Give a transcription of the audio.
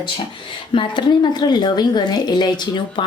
છે. માત્ર ને માત્ર લવિંગ અને ઇલાયચીનું.